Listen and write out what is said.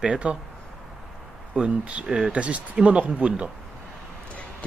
Später. Und das ist immer noch ein Wunder.